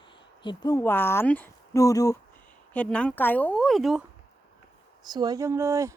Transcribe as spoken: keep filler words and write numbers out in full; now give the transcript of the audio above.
เห็ดผึ้งหวาน ดูดูเห็ดหนังไก่โอ้ยดู สวยจังเลย